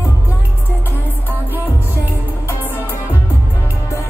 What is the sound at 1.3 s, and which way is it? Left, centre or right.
Music, right.